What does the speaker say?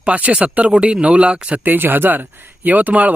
570 कोटी 9 लाख 87 हजार. यवतमाळ.